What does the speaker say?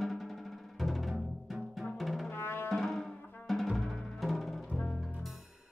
(no speech)